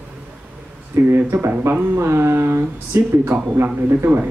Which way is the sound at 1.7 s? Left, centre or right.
Right.